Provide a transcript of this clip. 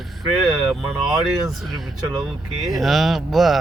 మన ఆడియన్స్ చూపించే లవ్కి. అబ్బా.